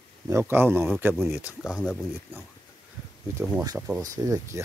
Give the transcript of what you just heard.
Não é o carro não, viu que é bonito. O carro não é bonito não. Então eu vou mostrar pra vocês aqui, ó.